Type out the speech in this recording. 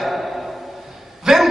Wenn